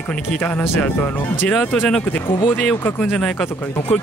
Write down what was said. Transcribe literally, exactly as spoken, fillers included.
君に聞いた話だと、あのジェラートじゃなくてごぼうで絵を描くんじゃないかとか、これ。